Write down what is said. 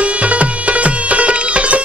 (no speech)